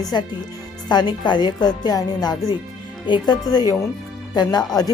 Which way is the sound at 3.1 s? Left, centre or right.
Left.